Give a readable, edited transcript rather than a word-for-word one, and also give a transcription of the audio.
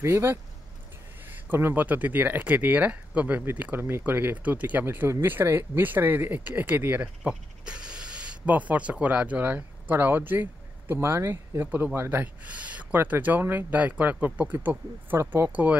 Scrive, con il modo di dire e che dire, come vi dicono i miei colleghi, tutti chiamano il mister e che dire. Boh, forza, coraggio, dai. Ancora oggi, domani e dopodomani, dai. Ancora 3 giorni, dai, ancora fra poco.